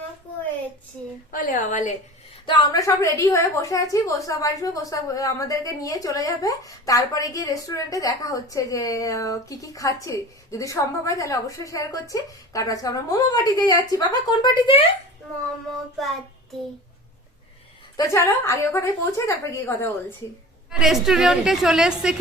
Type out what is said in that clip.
করেছি। বলে বাবালে। তো আমরা সব রেডি হয়ে বসে আছি, কোস্তাব আসবে, কোস্তাব আমাদেরকে নিয়ে চলে যাবে। তারপরে গিয়ে রেস্টুরেন্টে দেখা হচ্ছে যে কি কি খাচ্ছি। যদি সম্ভব হয় তাহলে অবশ্যই শেয়ার করছি, কারণ আজকে আমরা মোমো পার্টিতে যাচ্ছি। বাবা, কোন পার্টিতে? মোমো পার্টি। তো চলো আগে ওখানে পৌঁছে তারপর গিয়ে কথা বলছি। রেস্টুরেন্টে চলে এসেছে।